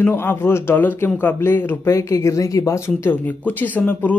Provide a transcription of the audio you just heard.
दिनों आप रोज डॉलर के मुकाबले रुपए के गिरने की बात सुनते होंगे। कुछ ही समय पूर्व।